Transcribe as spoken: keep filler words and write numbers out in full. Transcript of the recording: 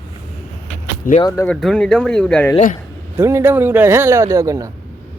લેવા દે ધૂળની ડમરી ઉડાડે. લે, ધૂળની ડમરી ઉડાડે હે લેવા દે વગરના.